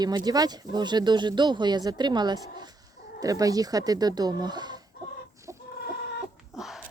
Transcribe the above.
Одівати, бо вже дуже довго я затрималась. Треба їхати додому.